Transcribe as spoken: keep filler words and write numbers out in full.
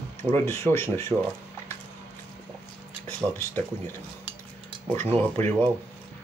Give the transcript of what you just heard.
Вроде сочно все, а сладости такой нет. Может, много поливал.